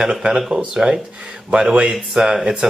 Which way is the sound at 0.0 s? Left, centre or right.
Right.